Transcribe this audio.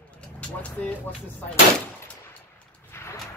What's the site?